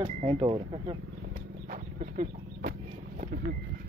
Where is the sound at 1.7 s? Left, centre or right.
Right.